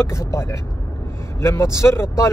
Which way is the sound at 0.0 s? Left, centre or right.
Left.